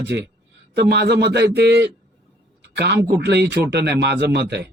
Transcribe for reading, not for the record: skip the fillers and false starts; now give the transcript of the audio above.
तर माझं मत आहे ते काम कुठलंही छोटं नाही, माझं मत आहे.